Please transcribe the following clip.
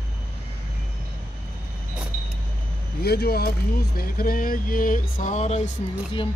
ये जो आप व्यूज़ देख रहे हैं ये सारा इस म्यूज़ियम।